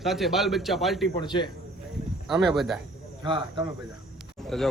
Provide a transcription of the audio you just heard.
સાથે બાલ બચ્ચા પાર્ટી પણ છે. અમે બધા. હા, તમે બધા. તો જો.